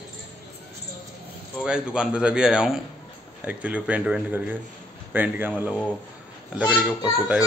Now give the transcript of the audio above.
तो गाइस दुकान पे से अभी आया हूँ, actually paint went करके, पेंट क्या मतलब वो लकड़ी के ऊपर पुताई।